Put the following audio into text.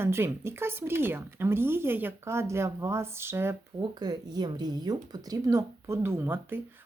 Dream. Якась мрія. Мрія, яка для вас ще поки є мрією, потрібно подумати.